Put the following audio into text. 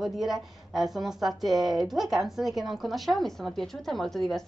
Dire, sono state due canzoni che non conoscevo, mi sono piaciute, molto diverse.